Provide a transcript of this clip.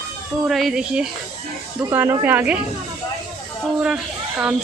पूरा ही देखिए दुकानों के आगे पूरा काम।